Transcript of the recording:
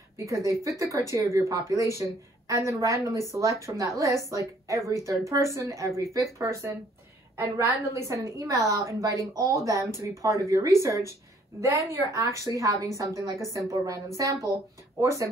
because they fit the criteria of your population, and then randomly select from that list, like every third person, every fifth person, and randomly send an email out inviting all of them to be part of your research, then you're actually having something like a simple random sample or